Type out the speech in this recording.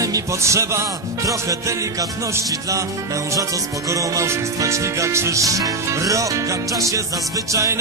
Mi potrzeba trochę delikatności dla męża, co z pokorą małżeństwa dźwiga krzyż. Rogacza się zazwyczaj.